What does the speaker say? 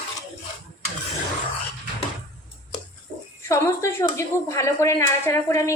সমস্ত সবজি খুব ভালো করে নাড়াচাড়া করে আমি।